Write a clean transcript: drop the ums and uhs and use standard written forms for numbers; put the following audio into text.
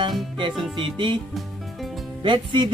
Quezon City, Betsy.